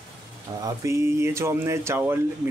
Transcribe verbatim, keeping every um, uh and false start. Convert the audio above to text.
अभी ये जो हमने चावल।